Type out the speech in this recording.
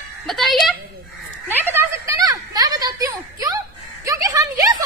बताइए। नहीं बता सकते ना? मैं बताती हूँ क्यों। क्योंकि हम ये।